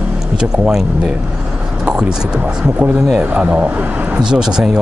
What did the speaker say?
一応怖いんでくくりつけてます。もうこれでね、自動車専用。